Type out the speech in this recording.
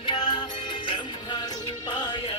బ్రహ్మరూపాయ.